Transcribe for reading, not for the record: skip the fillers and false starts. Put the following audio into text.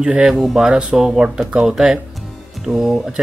जो है वो 1200 वाट तक का होता है। तो अच्छा।